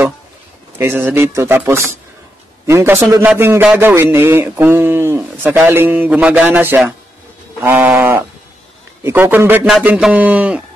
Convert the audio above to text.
Kaysa sa dito. Tapos, yung kasunod natin gagawin, eh, kung sakaling gumagana siya, i-convert natin tong